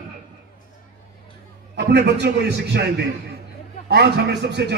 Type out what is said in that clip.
अपने बच्चों को ये शिक्षाएं दें। आज हमें सबसे।